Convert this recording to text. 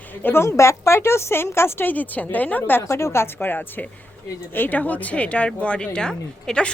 এবং back পার্টেও same কাজটাই দিচ্ছেন, তাই না? ব্যাক পার্টেও কাজ করা আছে। এটা হচ্ছে এটার বডিটা। এটা।